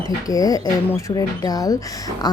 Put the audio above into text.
থেকে মসুরের ডাল।